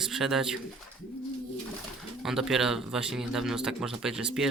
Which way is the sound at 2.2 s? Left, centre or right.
Centre.